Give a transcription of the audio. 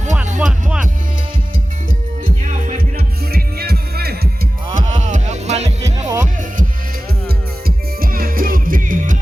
ม่วนม่วนม่วน ยาวไปพี่น้องสุรินทร์ยาวไป อ๋อครับมันจริงๆครับผม One, two, three.